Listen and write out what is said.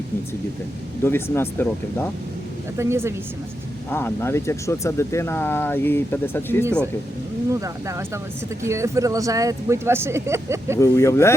Ці діти? До 18 років, так? Да? Это независимость. А, навіть якщо ця дитина їй 56 років? Ну да, там все-таки продолжает быть вашей. Ви уявляєте?